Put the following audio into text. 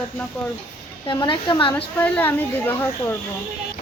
যত্ন করব। তেমন একটা মানুষ পাইলে আমি বিবাহ করব।